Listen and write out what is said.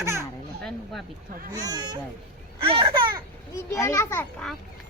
મારે લે. તન ભાભી થોભું. વિડીયો ના સરકાર.